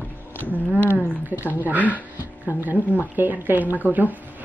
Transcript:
Cái cận cảnh khuôn mặt chay ăn kem mà cô chú.